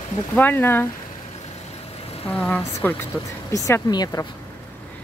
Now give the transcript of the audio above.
Буквально, сколько тут? 50 метров.